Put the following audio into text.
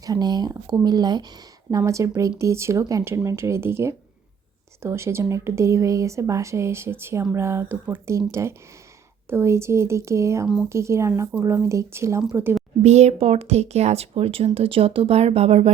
এখানে কুমিল্লায় নামাজের ব্রেক দিয়েছিল ক্যান্টনমেন্টের এদিকে, তো সেজন্য একটু দেরি হয়ে গেছে। বাসায় এসেছি আমরা দুপুর 3টায়। তো এই যে এদিকে আম্মু কী কী রান্না করলো আমি দেখছিলাম। প্রতি বিয়ের পর থেকে আজ পর্যন্ত যতবার বাবার